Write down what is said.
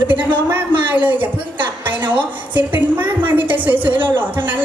ปินนักร้องมากมายเลยอย่าเพิ่งกลับไปเนาะศิลปินมากมายมีแต่สวยๆหล่อๆทั้งนั้น